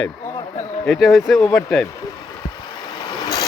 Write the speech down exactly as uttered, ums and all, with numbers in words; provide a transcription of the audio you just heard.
এটা হয়েছে over time.